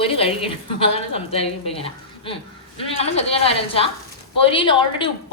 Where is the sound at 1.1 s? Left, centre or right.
Centre.